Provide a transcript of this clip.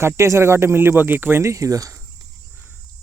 కట్టేశారు కాబట్టి mealy bug ఎక్కువైంది. ఇక.